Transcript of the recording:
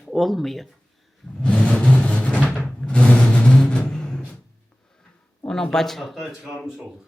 Olmuyor. Onun Tahtayı çıkarmış olduk.